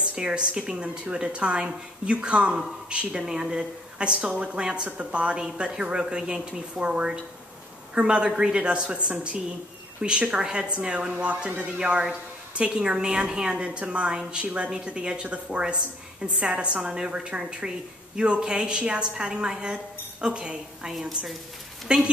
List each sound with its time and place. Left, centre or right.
0.0 s a woman's voice: right
0.8 s a woman's voice: right
15.2 s speech: right
15.6 s a woman's voice: right